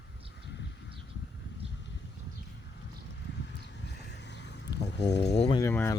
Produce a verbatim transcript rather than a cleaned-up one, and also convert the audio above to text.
โอ้โห ไม่ได้มา